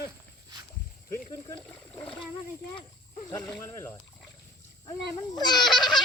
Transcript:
ขึ้นขึ้นขึ้น ได้มาไอ้แจ๊ ท่านลงมาไม่ลอย อะไรมัน